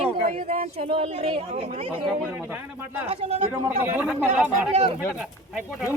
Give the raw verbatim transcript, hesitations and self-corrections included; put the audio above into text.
ಒಯ್ಯುದೇನ್ ಚಲೋ ಅಲ್ರಿ.